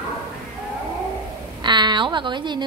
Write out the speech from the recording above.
Áo và có cái gì nữa?